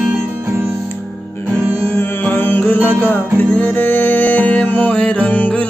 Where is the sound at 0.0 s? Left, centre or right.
Right.